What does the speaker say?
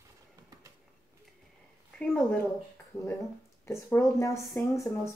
Dream a little, Kulu. This world now sings a most